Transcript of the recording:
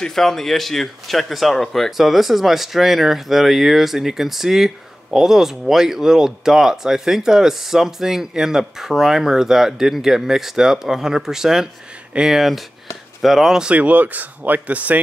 We found the issue. Check this out real quick. So this is my strainer that I use, and you can see all those white little dots. I think that is something in the primer that didn't get mixed up 100%, and that honestly looks like the same.